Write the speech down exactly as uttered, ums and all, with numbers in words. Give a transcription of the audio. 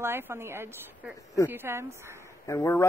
Life on the edge for a few times. And we're right.